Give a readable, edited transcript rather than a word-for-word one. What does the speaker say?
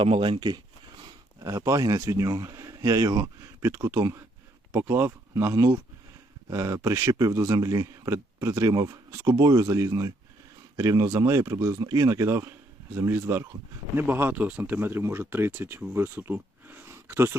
Маленький пагінець від нього. Я його під кутом поклав, нагнув, прищепив до землі, притримав скобою залізною, рівно з землею приблизно, і накидав землі зверху. Небагато, сантиметрів може 30 в висоту. Хтось